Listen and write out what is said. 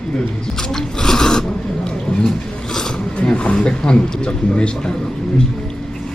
그냥 담백한 진짜 국내 식당이야. 국내 식당.